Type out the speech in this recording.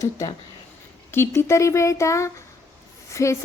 होत्या. कितीतरी वेळ त्या.